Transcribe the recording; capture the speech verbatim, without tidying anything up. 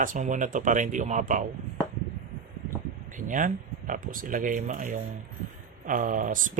Taas mo muna to para hindi umapaw. Ganyan. Tapos ilagay mo yung uh,